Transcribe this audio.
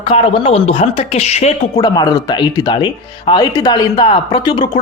ಸರ್ಕಾರವನ್ನು ಒಂದು ಹಂತಕ್ಕೆ ಶೇಕು ಕೂಡ ಮಾಡಿರುತ್ತೆ IT ದಾಳಿ. ಆ IT ದಾಳಿಯಿಂದ ಪ್ರತಿಯೊಬ್ಬರು ಕೂಡ.